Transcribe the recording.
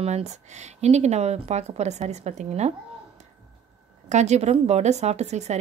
Months. இன்றைக்கி நம்ம பார்க்க போகிற சாரீஸ் பார்த்திங்கன்னா Kanchipuram border soft silk saree.